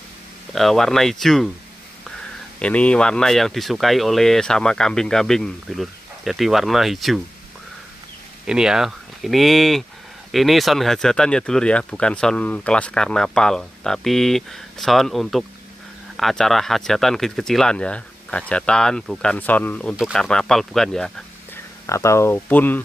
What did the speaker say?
Warna hijau. Ini warna yang disukai oleh sama kambing-kambing dulur. Jadi warna hijau. Ini ya, ini sound hajatan ya dulur ya, bukan sound kelas karnaval, tapi sound untuk acara hajatan kecil-kecilan ya. Hajatan, bukan sound untuk karnaval, bukan ya. Ataupun